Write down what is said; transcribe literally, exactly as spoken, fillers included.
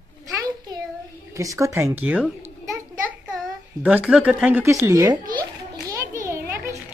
Thank you. किसको thank you? दोस्तों को। दोस्त लोग को thank you किस लिए? ये दिए ना।